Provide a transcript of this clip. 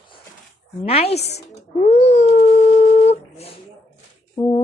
Nice! Woo!